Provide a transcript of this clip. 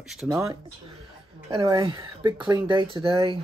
Tonight. Anyway, big clean day today.